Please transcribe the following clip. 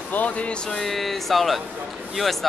43,000 US.